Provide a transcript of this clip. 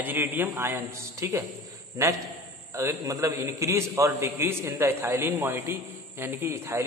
एजिरिडियम ions, ठीक है। Next मतलब इंक्रीज और decrease in the ethylene moiety, यानी कि इथाइलिन।